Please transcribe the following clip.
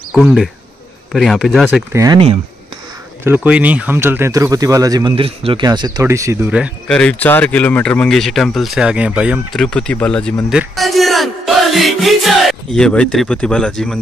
कुंड, पर यहाँ पे जा सकते हैं नहीं हम। चलो कोई नहीं, हम चलते हैं तिरुपति बालाजी मंदिर जो कि यहाँ से थोड़ी सी दूर है, करीब 4 किलोमीटर मंगेशी टेम्पल से आ गए हैं भाई हम तिरुपति बालाजी मंदिर। ये भाई तिरुपति बालाजी मंदिर।